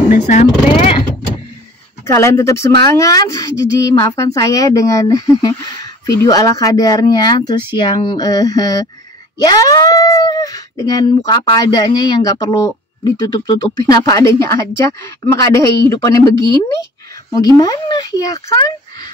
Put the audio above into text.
Udah sampai. Kalian tetap semangat. Jadi maafkan saya dengan video ala kadarnya, terus yang ya dengan muka apa adanya yang nggak perlu ditutup-tutupin, apa adanya aja. Emang ada kehidupannya begini, mau gimana ya kan?